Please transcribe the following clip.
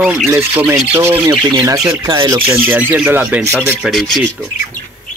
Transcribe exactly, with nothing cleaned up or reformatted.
Les comento mi opinión acerca de lo que vendrían siendo las ventas de periquito.